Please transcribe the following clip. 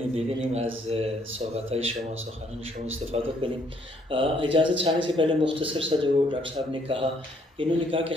ببینیم، از صحبت های شما، سخنان شما استفاده کنیم۔ اجازت چاہنے سے پہلے مختصر سا جو ڈاکٹر صاحب نے کہا، انہوں نے کہا کہ۔